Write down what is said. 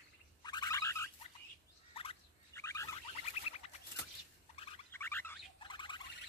(no speech)